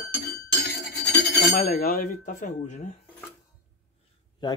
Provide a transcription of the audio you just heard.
Fica mais legal evitar ferrugem, né? Já.